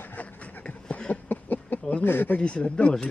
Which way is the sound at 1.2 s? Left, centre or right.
Left.